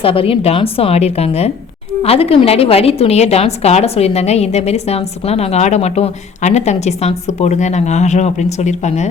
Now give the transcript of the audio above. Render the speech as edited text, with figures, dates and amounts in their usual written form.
சபரியும் டான்ஸும் ஆடிருக்காங்க. அதுக்கு முன்னாடி வழி துணியை டான்ஸ்க்கு ஆட சொல்லியிருந்தாங்க. இந்த மாரி சாங்ஸுக்கெலாம் நாங்கள் ஆட மாட்டோம், அண்ணன் தங்கச்சி சாங்ஸ் போடுங்க நாங்கள் ஆடுறோம் அப்படின்னு சொல்லியிருப்பாங்க.